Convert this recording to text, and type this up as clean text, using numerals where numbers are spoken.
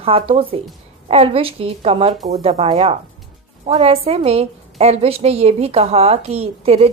हाथों से एल्विश की कमर को दबाया। और ऐसे में एल्विश ने ये भी कहा कि तेरे